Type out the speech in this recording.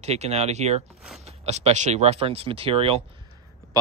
Taken out of here, especially reference material.